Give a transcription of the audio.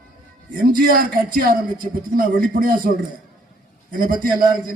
எம்ஜிஆர் கட்சி ஆரம்பிச்ச பத்தி நான் வெளிப்படையா சொல்றேன். என்னை பத்தி எல்லாரும்.